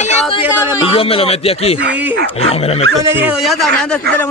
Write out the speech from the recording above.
Y yo me lo metí aquí. Sí. Yo me lo metí Yo le dije, doña, me anda este teléfono.